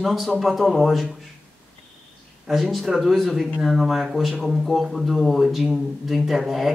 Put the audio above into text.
Não são patológicos. A gente traduz o Vijnanamaya Kosha como corpo do intelecto.